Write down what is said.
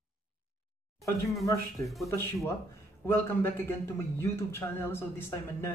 Hajimemashite, watashi wa. Welcome back again to my YouTube channel. So this time